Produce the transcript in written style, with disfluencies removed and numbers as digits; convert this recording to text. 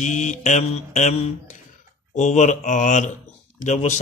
GMM over R। जब वो।